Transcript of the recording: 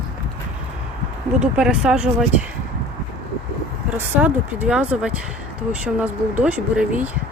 Буду пересаджувати розсаду, підв'язувати, тому що в нас був дощ, буревій.